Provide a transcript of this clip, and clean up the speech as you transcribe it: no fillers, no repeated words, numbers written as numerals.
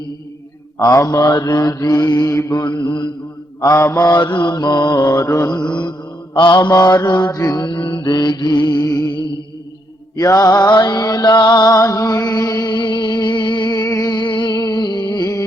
আমার জীবন, আমার মরণ, আমার জিন্দেগি। ইয়া ইলাহি।